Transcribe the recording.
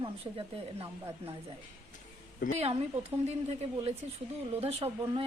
মানুষের যাতে নাম বাদ না যায়। আমি প্রথম দিন থেকে বলেছি, শুধু লোধা সব্বর নয়,